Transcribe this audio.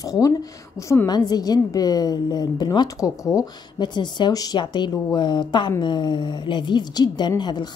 سخون، وثم نزين ب noix de coco. ما تنساوش يعطي له طعم لذيذ جدا هذا.